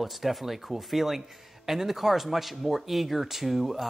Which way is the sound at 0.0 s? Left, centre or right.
Centre.